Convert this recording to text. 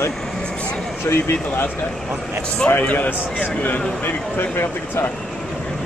So you beat the last guy? All right, you gotta scoot in. Maybe pick up the guitar.